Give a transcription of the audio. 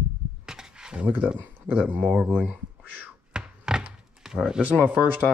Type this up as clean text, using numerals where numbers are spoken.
And look at that marbling. All right, this is my first time.